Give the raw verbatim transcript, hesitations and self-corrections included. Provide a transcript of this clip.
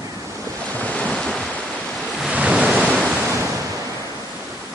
(no speech)